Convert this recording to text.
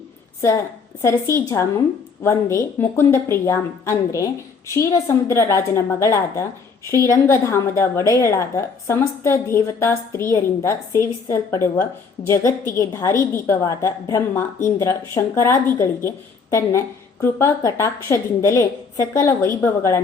ಸರಸಿಜಾಮಂ ವಂದೇ ಮುಕುಂದ ಪ್ರಿಯಾಂ. ಅಂದರೆ ಕ್ಷೀರ ಸಮುದ್ರ ರಾಜನ ಮಗಳಾದ, ಶ್ರೀರಂಗಧಾಮದ ಒಡೆಯಳಾದ, ಸಮಸ್ತ ದೇವತಾ ಸ್ತ್ರೀಯರಿಂದ ಸೇವಿಸಲ್ಪಡುವ, ಜಗತ್ತಿಗೆ ದಾರಿದೀಪವಾದ, ಬ್ರಹ್ಮ, ಇಂದ್ರ, ಶಂಕರಾದಿಗಳಿಗೆ ತನ್ನ ಕೃಪಾ ಕಟಾಕ್ಷದಿಂದಲೇ ಸಕಲ ವೈಭವಗಳನ್ನು.